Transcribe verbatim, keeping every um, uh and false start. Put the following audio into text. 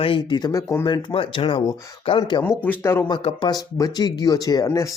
માહિતી તમે કોમેન્ટમાં જણાવો, કારણ કે અમુક વિસ્તારોમાં કપાસ બચી ગયો છે અને.